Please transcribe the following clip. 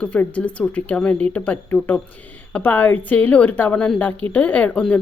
ഫ്രിഡ്ജിൽ സൂക്ഷിക്കാൻ വേണ്ടിയിട്ട് പറ്റും കേട്ടോ. അപ്പോൾ ആഴ്ചയിൽ ഒരു തവണ ഉണ്ടാക്കിയിട്ട് ഒന്ന്.